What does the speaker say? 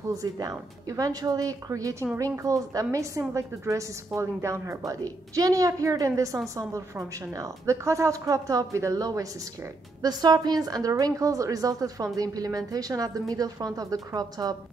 Pulls it down, eventually creating wrinkles that may seem like the dress is falling down her body. Jennie appeared in this ensemble from Chanel, the cutout crop top with a low-waist skirt. The star pins and the wrinkles resulted from the implementation at the middle front of the crop top.